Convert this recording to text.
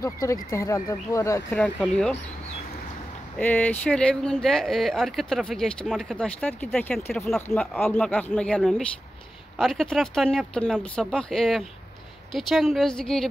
Doktora gitti herhalde. Bu ara krank alıyor. Şöyle evin önünde arka tarafa geçtim arkadaşlar. Giderken telefon almak aklıma gelmemiş. Arka taraftan ne yaptım ben bu sabah? Geçen gün Özge ile